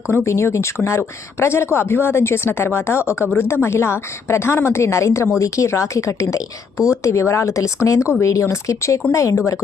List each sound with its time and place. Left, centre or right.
0.1 s a woman's voice: left